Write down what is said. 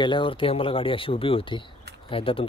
गेल्यावरती आम्हाला गाडी अशी उभी होती. एकदा तुमचा.